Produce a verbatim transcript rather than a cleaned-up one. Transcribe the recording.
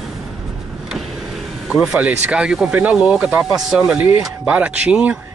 Como eu falei, esse carro aqui eu comprei na louca, tava passando ali, baratinho.